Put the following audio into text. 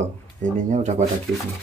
Ininya udah pada gini.